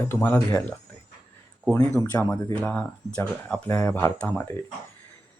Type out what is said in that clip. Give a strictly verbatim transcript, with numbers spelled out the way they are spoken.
तुम्हालाच घ्यायला लागते. कोणी तुमच्या मदतीला जग आपल्या या भारतामध्ये.